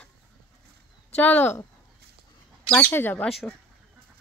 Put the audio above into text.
চলো বাসায় যাবো, আসো।